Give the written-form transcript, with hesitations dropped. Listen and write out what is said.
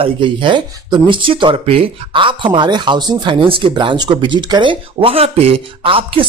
गई है, तो निश्चित तौर पे आप हमारे हाउसिंग फाइनेंस के ब्रांच को विजिट करें, वहां पे आपके।